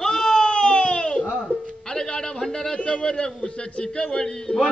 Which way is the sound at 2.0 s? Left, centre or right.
Centre.